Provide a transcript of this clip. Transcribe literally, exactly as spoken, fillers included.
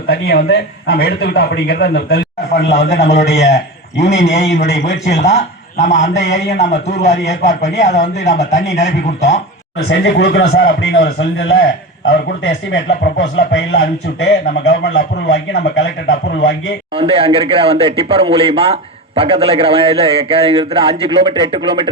தண்ணியை வந்து நம்ம எடுத்துக்கிட்டோம் அப்படிங்கறத இந்த ஃபண்ட்ல வந்து நம்மளுடைய யூனியன் ஏஇனுடைய முயற்சியில் தான் நம்ம அந்த ஏரியை நம்ம தூர்வாரி ஏற்பாடு பண்ணி அதை வந்து நம்ம தண்ணி நிரப்பி கொடுத்தோம். செஞ்சு கொடுக்குறோம் சார் அப்படின்னு அவர் சொன்னதுல அவர் கொடுத்த எஸ்டிமேட்ல ப்ரொபோசலா பையில அனுப்பிச்சு விட்டு நம்ம கவர்மெண்ட்ல அப்ரூவல் வாங்கி நம்ம கலெக்டர் அப்ரூவல் வாங்கி வந்து அங்க இருக்கிற வந்து டிப்பர் மூலியமா பக்கத்துல இருக்கிற வயல்ல இருக்கிற அஞ்சு கிலோமீட்டர் எட்டு கிலோமீட்டர்.